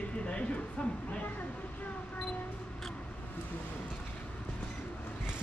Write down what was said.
大丈夫、寒くない。白鳥がやりたい。